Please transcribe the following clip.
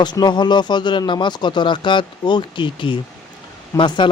প্রশ্ন হলো, ফজরের নামাজ কত রাকাত ও কি কি? মাসালা।